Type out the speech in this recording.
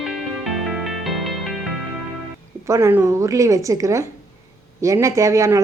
இப்போ நான் உருளி வச்சுக்கிறேன். எண்ணெய் தேவையான.